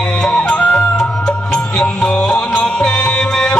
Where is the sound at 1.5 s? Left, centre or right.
Centre.